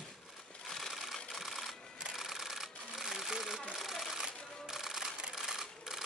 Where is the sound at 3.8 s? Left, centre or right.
Centre.